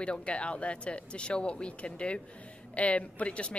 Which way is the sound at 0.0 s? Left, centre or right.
Left.